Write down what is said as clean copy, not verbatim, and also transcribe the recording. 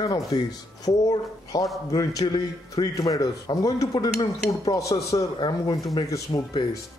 10 of these, 4 hot green chili, 3 tomatoes. I'm going to put it in food processor. I'm going to make a smooth paste.